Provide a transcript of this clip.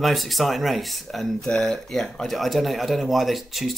Most exciting race, and yeah, I don't know why they choose.